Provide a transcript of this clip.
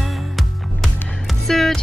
So